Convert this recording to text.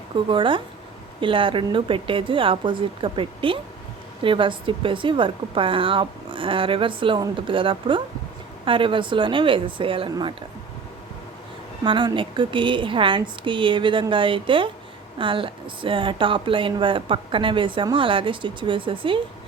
కూడా ఇలా రెండు పెట్టేసి ఆపోజిట్గా పెట్టి రివర్స్ తిప్పేసి వర్క్ రివర్స్లో ఉంటుంది కదా, అప్పుడు ఆ రివర్స్లోనే వేసేసేయాలన్నమాట. మనం నెక్కి హ్యాండ్స్కి ఏ విధంగా అయితే టాప్ లైన్ పక్కనే వేసామో అలాగే స్టిచ్ వేసేసి.